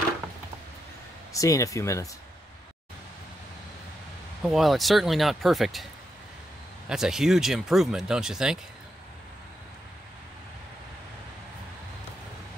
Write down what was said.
See you in a few minutes. While it's certainly not perfect, that's a huge improvement, don't you think?